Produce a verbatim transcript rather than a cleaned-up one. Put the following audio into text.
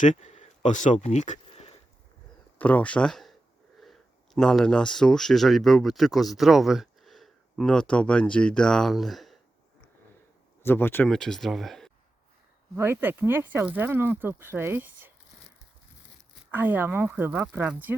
Osobnik. Proszę. No ale na susz, jeżeli byłby tylko zdrowy, no to będzie idealny. Zobaczymy, czy zdrowy. Wojtek nie chciał ze mną tu przyjść, a ja mam chyba prawdziwy.